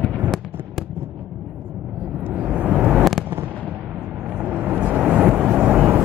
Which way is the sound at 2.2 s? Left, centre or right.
Right.